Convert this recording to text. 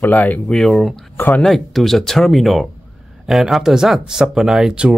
Supply will connect to the terminal, and after that supply to